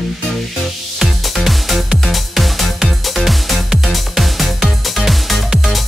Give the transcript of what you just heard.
(no speech)